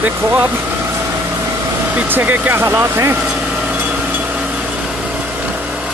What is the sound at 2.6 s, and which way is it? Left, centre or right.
Speech, right.